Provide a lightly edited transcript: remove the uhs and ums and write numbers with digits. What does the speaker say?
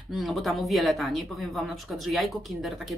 bo tam o wiele taniej. Powiem Wam na przykład, że jajko Kinder, takie